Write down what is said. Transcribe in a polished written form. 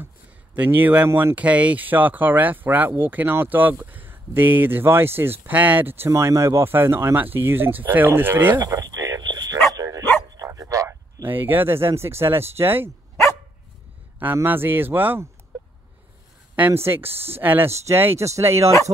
The new M1K SharkRF. We're out walking our dog. The device is paired to my mobile phone that I'm actually using to film this video. There you go, there's M6LSJ. And Mazzy as well. M6LSJ. Just to let you know, I'm